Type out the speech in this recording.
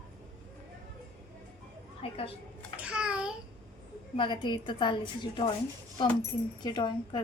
हाय कर. बघा, ती इथं चालली तिची ड्रॉइंग, पंपकिनची ड्रॉइंग कर.